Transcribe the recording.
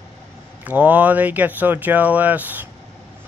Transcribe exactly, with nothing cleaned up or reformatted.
Oh, they get so jealous.